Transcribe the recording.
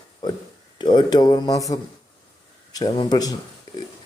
October മാസം ക്ഷേമ pension.